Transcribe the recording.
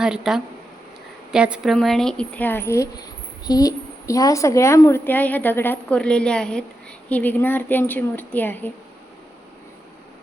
हर्ता. त्याचप्रमाणे इथे आहे ही, ह्या सगळ्या मूर्त्या ह्या दगडात कोरलेल्या आहेत. ही विघ्नहर्त्यांची मूर्ती आहे.